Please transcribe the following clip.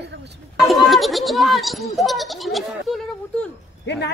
পুতুল।